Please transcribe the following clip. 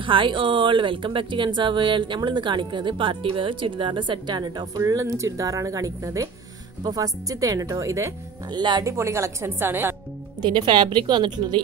Hi all, welcome back to Kenza World. നമ്മളിന്ന് കാണിക്കുന്നത് party wear ചുരിദാറിന്റെ സെറ്റാണ് കേട്ടോ. ഫുള്ള് ചുരിദാറാണ് കാണിക്കുന്നത്. അപ്പോൾ ഫസ്റ്റത്തെ ആണ് കേട്ടോ ഇത്. നല്ല അടിപൊളി കളക്ഷൻസ് ആണ്. ഇതിന്റെ ഫാബ്രിക് വന്നിട്ടുള്ളത്.